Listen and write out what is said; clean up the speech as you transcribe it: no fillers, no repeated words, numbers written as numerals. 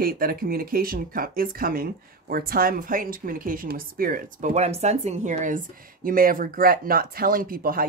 That a communication is coming, or a time of heightened communication with spirits. But what I'm sensing here is you may have regret not telling people how